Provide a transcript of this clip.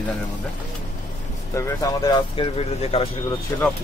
ডিজাইনের মধ্যে। তবে আমাদের আজকের ভিডিওতে যে কালেকশনগুলো ছিল।